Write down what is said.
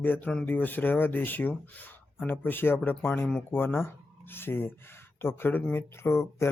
2-3 દિવસ રહેવા દઈશું અને પછી આપણે પાણી મૂકવાના છીએ. તો ખેડૂત મિત્રો.